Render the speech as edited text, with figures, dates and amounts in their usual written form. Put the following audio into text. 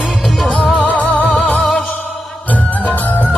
ইতিহাস।